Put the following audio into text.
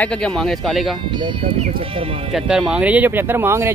का क्या मांग रहे इस काले का? ब्लैक का भी 75 मांग रहे। 75 मांग रहे हैं। ये जो 75 मांग रहे हैं।